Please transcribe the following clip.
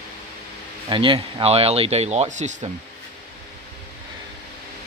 And yeah, our LED light system.